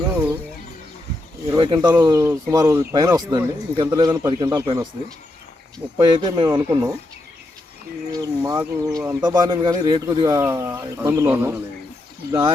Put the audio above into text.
20 quintal సుమారు పైన వస్తుందండి. ఇంకెంత లేదని 10 క్వింటాల పైన వస్తుంది. 30 అయితే మేము అనుకున్నాం. మాకు అంతా బాగానే ఉంది కానీ రేటు కొద్దిగా ఇబ్బందులు ఉన్నాం.